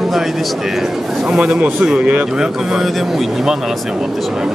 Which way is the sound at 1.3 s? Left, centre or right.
Centre.